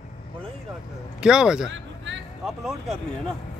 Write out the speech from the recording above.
क्या वजह? अपलोड करनी है ना।